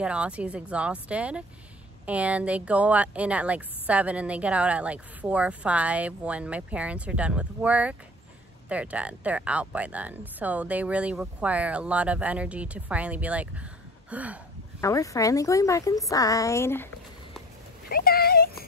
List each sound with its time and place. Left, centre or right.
0.0 s speech: centre
14.8 s a woman's voice: centre
17.8 s speech: left